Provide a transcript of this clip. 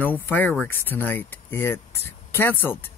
No fireworks tonight. It canceled.